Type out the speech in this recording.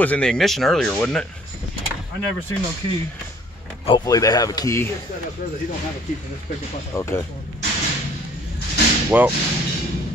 Was in the ignition earlier, wasn't it? I never seen no key. Hopefully they have a key. He said up there that he don't have a key for this pickup. Okay. Well,